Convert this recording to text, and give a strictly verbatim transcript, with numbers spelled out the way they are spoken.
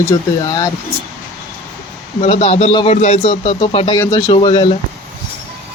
होते यार. मला दादरला पण जायचं होतं तो फटाक्यांचा शो बघायला.